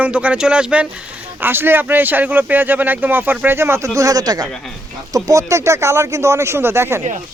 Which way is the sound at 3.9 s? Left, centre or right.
Right.